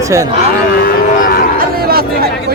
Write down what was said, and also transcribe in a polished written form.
ছেন।